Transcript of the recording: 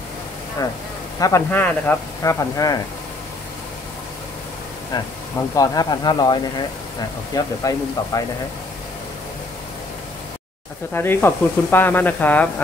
5,500นะครับ5,500มังกร5,500นะฮะโอเคครับเดี๋ยวไปมุมต่อไปนะฮะ สุดท้ายนี้ขอบคุณคุณป้ามากนะครับ